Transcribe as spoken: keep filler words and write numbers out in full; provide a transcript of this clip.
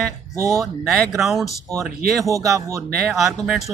वो नए ग्राउंड्स और ये होगा वो नए आर्गूमेंट्स।